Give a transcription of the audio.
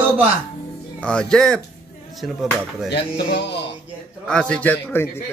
Ba? Ah, Jeff. Sino pa ba, pre? Jetro. Ah, si Jetro, hindi.